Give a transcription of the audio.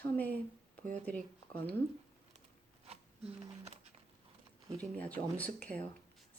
처음에 보여드릴 건 이름이 아주 엄숙해요.